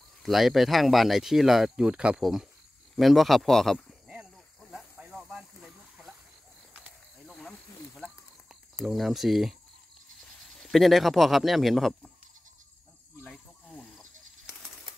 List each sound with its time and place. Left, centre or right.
0.2 s speech: centre
3.0 s speech: centre
5.2 s a sound: centre
8.7 s speech: centre
13.7 s snake: centre